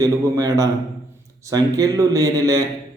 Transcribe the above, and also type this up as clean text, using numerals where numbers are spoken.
తెలుగుమేడ సంకెళ్ళు లేనిలే.